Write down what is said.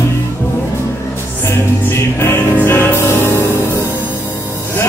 Sentimental.